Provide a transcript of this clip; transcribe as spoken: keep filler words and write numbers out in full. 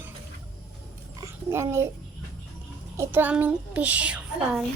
Ganit. Ito aming fish pond.